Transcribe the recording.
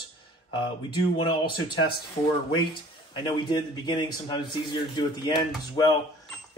We do want to also test for weight. I know we did at the beginning. Sometimes it's easier to do at the end as well.